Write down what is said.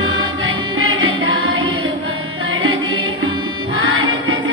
ಕನ್ನಡ ತಾಯಿಯ ಮಕ್ಕಳ ದೇಹ ಭಾರತ.